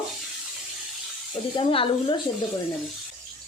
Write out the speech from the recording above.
ওদিকে আমি আলুগুলো সেদ্ধ করে নেব।